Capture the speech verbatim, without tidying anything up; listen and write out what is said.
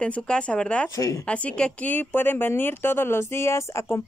En su casa, ¿verdad? Sí. Así que aquí pueden venir todos los días a comprar.